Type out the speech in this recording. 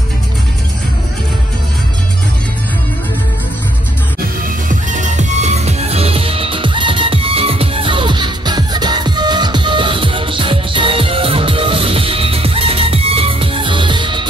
(no speech)